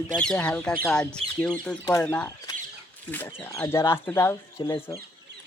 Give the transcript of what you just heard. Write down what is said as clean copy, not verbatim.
এটা হচ্ছে হালকা কাজ, কেউ তো করে না, ঠিক আছে। আর যারা আসতে চাও চলে এসো।